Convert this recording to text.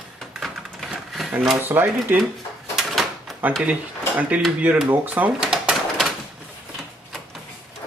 And now slide it in until you hear a lock sound.